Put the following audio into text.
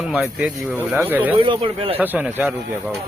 તેજી એવું લાગે છે. 604 રૂપિયા ભાવ.